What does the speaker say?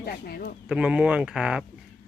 จากไหนลูก ต้นมะม่วงครับ